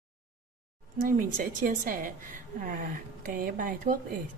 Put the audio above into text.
Nay mình sẽ chia sẻ cái bài thuốc để.